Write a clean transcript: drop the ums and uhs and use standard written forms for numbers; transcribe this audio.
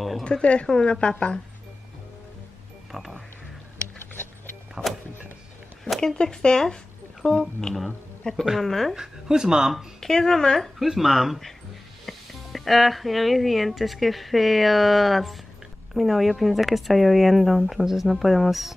Tú te ves como una papa. Papa. Papa fritas. ¿Quién texteas? Who? Mamá. ¿A tu mamá? Who's mom? ¿Quién es mamá? Who's mom? Ah, mira mis dientes, qué feos. Mi novio piensa que está lloviendo, entonces no podemos.